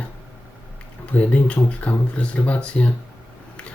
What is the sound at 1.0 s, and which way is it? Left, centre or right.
Speech, centre.